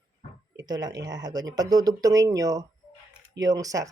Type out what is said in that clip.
Ito lang ihahagod nyo. Pagdudugtungin nyo, yung sa